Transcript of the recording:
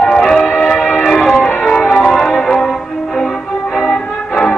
(no speech)